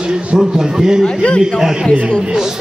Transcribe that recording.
From Tunkhannock, Nick Atkins.